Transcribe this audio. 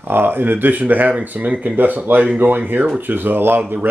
In addition to having some incandescent lighting going here, which is a lot of the